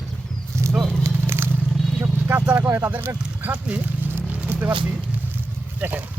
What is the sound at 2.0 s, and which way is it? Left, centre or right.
Vehicle, right.